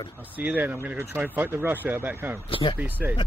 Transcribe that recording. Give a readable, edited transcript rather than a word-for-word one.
I'll see you then. I'm going to go try and fight the rush hour back home. Yeah. Be safe.